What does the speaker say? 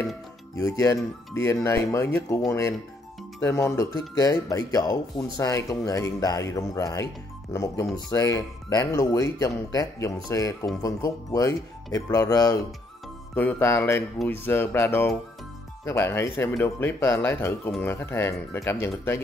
Dựa trên DNA mới nhất của Wuling. Teramont được thiết kế 7 chỗ, full size, công nghệ hiện đại rộng rãi, là một dòng xe đáng lưu ý trong các dòng xe cùng phân khúc với Explorer, Toyota Land Cruiser Prado. Các bạn hãy xem video clip lái thử cùng khách hàng để cảm nhận thực tế.